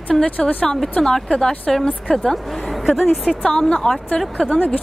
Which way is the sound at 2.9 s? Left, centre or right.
Centre.